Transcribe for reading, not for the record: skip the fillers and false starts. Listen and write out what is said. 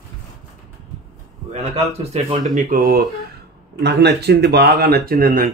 వెనకాల చూసేటువంటి మీకు నాకు నచ్చింది, బాగా నచ్చింది ఏంటంటే.